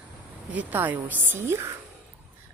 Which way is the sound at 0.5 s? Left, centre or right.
Right.